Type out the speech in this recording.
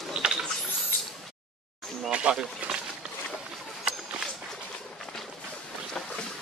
មកបើ។